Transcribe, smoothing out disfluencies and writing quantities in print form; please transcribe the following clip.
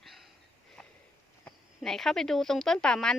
ไหนเข้าไปดูตรงต้นป่ามัน